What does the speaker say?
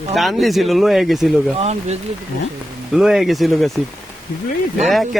টান দিছিল, লয়ে গেছিল গা, লয়ে গেছিল গা ছিপ। এক।